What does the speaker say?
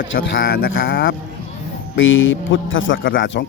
ชทานนะครับ ปีพุทธศักราช